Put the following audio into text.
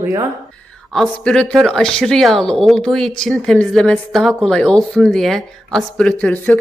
Oluyor. Aspiratör aşırı yağlı olduğu için temizlemesi daha kolay olsun diye aspiratörü söktüm.